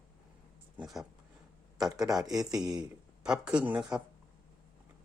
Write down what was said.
นะครับ ตัดกระดาษ A4 พับครึ่งนะครับ